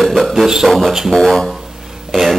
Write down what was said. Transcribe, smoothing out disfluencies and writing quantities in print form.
But this so much more. And